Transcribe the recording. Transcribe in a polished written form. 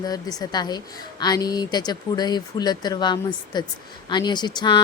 दिसत आहे आणि त्याच्या पुढं हे फुलं तर वा मस्तच आणि असे छान.